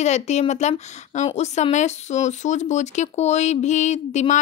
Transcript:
रहती है, मतलब उस समय सूझबूझ के कोई भी दिमाग।